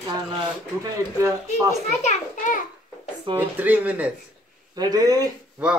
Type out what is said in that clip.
And who can eat the fastest? So in 3 minutes. Ready? One.